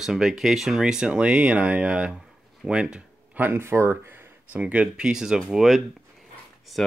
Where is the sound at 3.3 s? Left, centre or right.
Right.